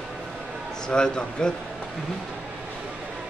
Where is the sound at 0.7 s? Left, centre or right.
Centre.